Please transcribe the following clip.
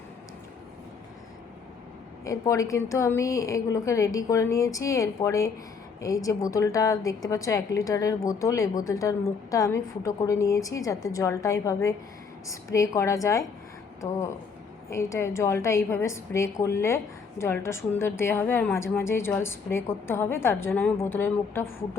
এরপরে কিন্তু আমি এগুলোকে রেডি করে নিয়েছি। এরপরে এই যে বোতলটা দেখতে পাচ্ছ, 1 লিটারের বোতল, এই বোতলটার মুখটা আমি ফুটো করে নিয়েছি যাতে জলটা এইভাবে স্প্রে করা যায়। তো এইটা জলটা এইভাবে স্প্রে করলে জলটা সুন্দর দেওয়া হবে, আর মাঝে মাঝেই জল স্প্রে করতে হবে, তার জন্য আমি বোতলের মুখটা ফুটো।